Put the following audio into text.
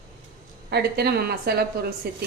அடுத்து நம்ம மசாலா பொருள் சேர்த்தி.